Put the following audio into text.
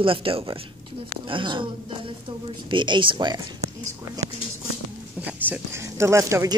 Left over. Two left over. So the leftovers be a square. A square. Okay, a square. Okay, so the leftover.